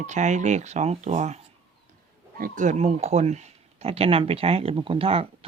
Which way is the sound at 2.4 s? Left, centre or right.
Right.